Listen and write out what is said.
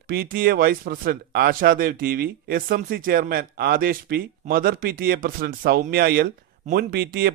PTA vice president Ashadev TV, SMC chairman Adesh P, mother PTA president Soumya L, മുൻ PTA.